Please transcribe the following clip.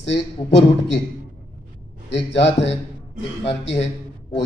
से ऊपर उठ के एक जात है, एक पार्टी है, वो।